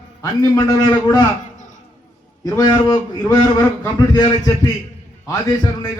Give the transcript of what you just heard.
అన్ని మండలాలు కూడా 26 వరకు కంప్లీట్ చేయాలని చెప్పి ఆదేశాలు ఉన్నాయి.